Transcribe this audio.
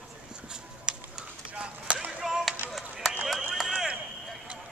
There you go. Way to bring it in.